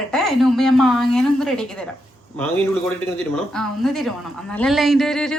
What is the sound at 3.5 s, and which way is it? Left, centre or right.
A woman's voice, centre.